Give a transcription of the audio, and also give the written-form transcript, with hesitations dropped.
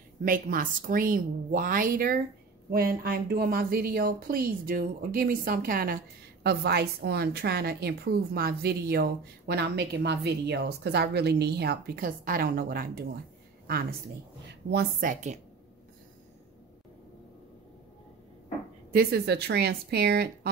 Make my screen wider when I'm doing my video, please do. Or give me some kind of advice on trying to improve my video when I'm making my videos, because I really need help, because I don't know what I'm doing, honestly. 1 second. This is a transparent